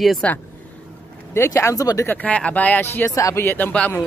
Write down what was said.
Yasa da yake an zuba duka kaya a baya, shi yasa abin ya dan bamu.